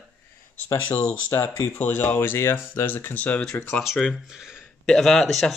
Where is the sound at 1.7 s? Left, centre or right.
Left.